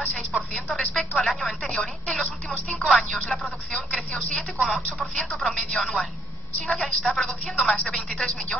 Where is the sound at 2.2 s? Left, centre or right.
Left.